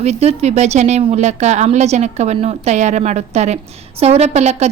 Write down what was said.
ವಿದ್ಯುತ್ ವಿಭಜನೆ ಮೂಲಕ ಆಮ್ಲಜನಕವನ್ನು ತಯಾರು ಮಾಡುತ್ತಾರೆ. ಸೌರ ಫಲಕ.